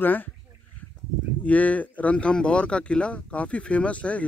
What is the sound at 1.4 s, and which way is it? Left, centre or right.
Speech, left.